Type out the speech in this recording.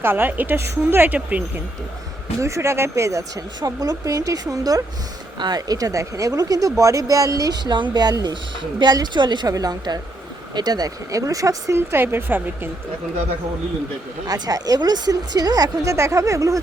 Colour, এটা সুন্দর একটা প্রিন্ট কিন্তু 200 টাকায় পেয়ে যাচ্ছেন। সবগুলো প্রিন্টই সুন্দর। আর এটা দেখেন, এগুলো কিন্তু বডি 42, লং 42, 42-44 হবে লংটার। এটা দেখেন, এগুলো সব সিল্ক টাইপের ফ্যাব্রিক কিন্তু। এখন যা দেখাবো লিলেন টাইপের। আচ্ছা, এগুলো সিল্ক ছিল, এখন যা দেখাবো এগুলো।